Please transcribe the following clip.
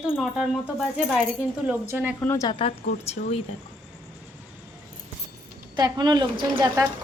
তো 9টার মতো বাজে, বাইরে কিন্তু লোকজন এখনও যাতায়াত করছে, ওই দেখো। তো এখনও লোকজন যাতায়াত।